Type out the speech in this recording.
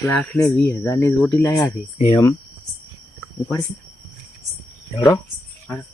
1,20,000ની જોટી લાયા છે. એમ? ઉપર છે. હેડો.